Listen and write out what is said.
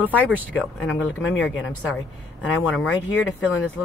Little fibers to go. And I'm going to look at my mirror again. I'm sorry. And I want them right here to fill in this little